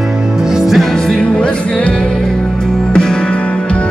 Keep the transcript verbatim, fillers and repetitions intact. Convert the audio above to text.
Tennessee whiskey.